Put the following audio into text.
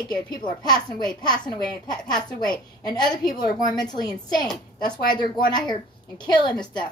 People are passing away, passing away, and passing away. And other people are going mentally insane. That's why they're going out here and killing and stuff.